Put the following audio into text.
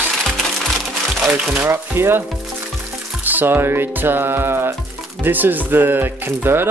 Open her up here. So this is the converter.